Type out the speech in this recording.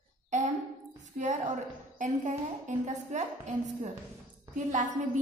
M square और N क्या है, एन का square N square. फिर लास्ट में बी।